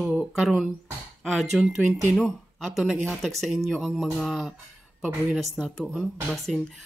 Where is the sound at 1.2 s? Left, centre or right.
Centre.